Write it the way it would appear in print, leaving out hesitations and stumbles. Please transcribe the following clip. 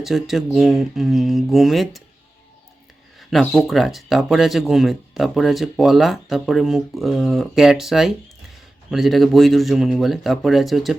আছে হচ্ছে গোমেদ, না পোখরাজ, তারপরে আছে গোমেদ, তারপরে আছে পলা, তারপরে ক্যাটসাই মানে যেটাকে বৈদুর্যমণি বলে, তারপরে আছে হচ্ছে।